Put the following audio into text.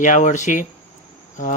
यावर्षी.